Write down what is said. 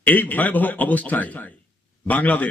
এই ভয়াবহ অবস্থায় বাংলাদেশ।